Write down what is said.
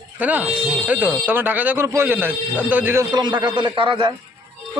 তাই না? এই তো, তারপরে ঢাকা যাওয়ার কোনো প্রয়োজন নাই। আমি তোকে জিজ্ঞেস করলাম ঢাকা তাহলে কারা যায়?